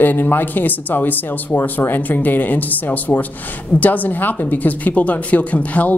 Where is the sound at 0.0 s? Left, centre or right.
Left.